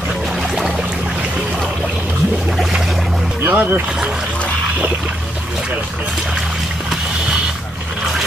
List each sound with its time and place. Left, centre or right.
3.4 s speech: right